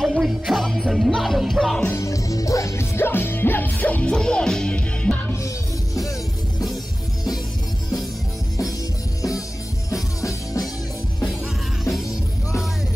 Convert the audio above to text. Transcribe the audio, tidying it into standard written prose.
We cut another round. Let's go, let's go to war.